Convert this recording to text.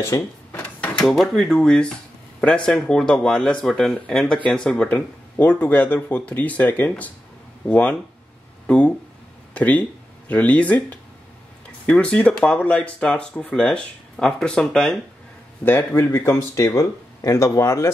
So what we do is press and hold the wireless button and the cancel button all together for 3 seconds. 1, 2, 3, release it. You will see the power light starts to flash. After some time that will become stable and the wireless